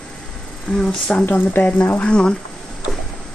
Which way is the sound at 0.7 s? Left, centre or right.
Centre.